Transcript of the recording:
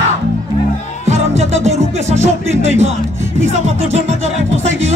হারামজাদা গরু পেশা সব দিন বেইমান, মিছা মাত্র জন্মদারায় ফসাই দিল।